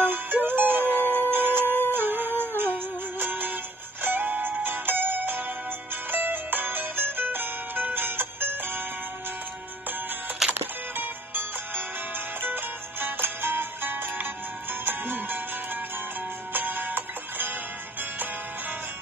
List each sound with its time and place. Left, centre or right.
0.0 s music: right
10.5 s music: right